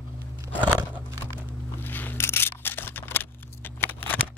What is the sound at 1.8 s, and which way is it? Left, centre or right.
Camera, left.